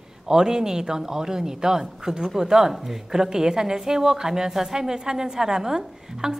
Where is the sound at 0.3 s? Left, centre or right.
Right.